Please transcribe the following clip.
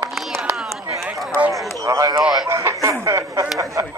I know it.